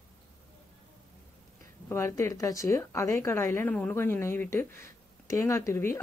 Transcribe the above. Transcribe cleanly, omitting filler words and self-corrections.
இப்போ வறுத்து எடுத்தாச்சு. அதே கடாயில் நம்ம இன்னும் கொஞ்சம் நெய் விட்டு தேங்காய் துருவி.